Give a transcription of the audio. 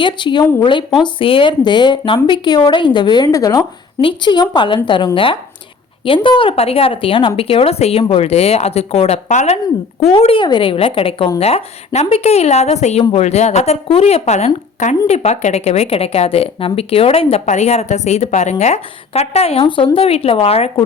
முயற்சியும் உழைப்பும் சேர்ந்து நம்பிக்கையோட இந்த வேண்டுதலும் நிச்சயம் பலன் தருங்க. எந்த ஒரு பரிகாரத்தையும் நம்பிக்கையோடு செய்யும் பொழுது அதுக்கோட பலன் கூடிய விரைவில் கிடைக்குங்க. நம்பிக்கை இல்லாத செய்யும் பொழுது அதற்குரிய பலன் கண்டிப்பாக கிடைக்கவே கிடைக்காது. நம்பிக்கையோட இந்த பரிகாரத்தை செய்து பாருங்க. கட்டாயம் சொந்த வீட்டில் வாழக்கூடிய